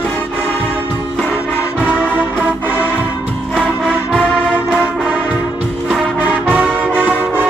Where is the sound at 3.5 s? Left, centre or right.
Centre.